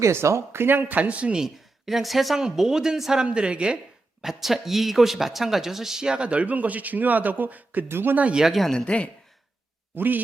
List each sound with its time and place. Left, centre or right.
0.0 s speech: right
0.9 s speech: right
4.2 s speech: centre; by 7.9 s right
7.9 s speech: right
8.1 s speech: right
8.4 s speech: centre
8.7 s speech: centre
9.9 s speech: right